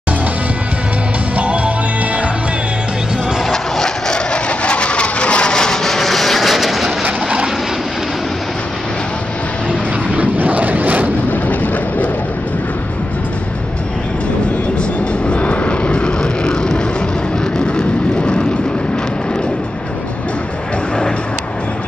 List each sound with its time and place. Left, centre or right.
1.3 s music: right
3.5 s vehicle: centre
4.3 s a sound: left
5.5 s vehicle: centre
10.1 s vehicle: right
11.2 s vehicle: left
15.2 s vehicle: left